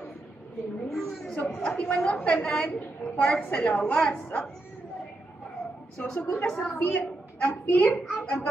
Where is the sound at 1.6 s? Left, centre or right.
Left.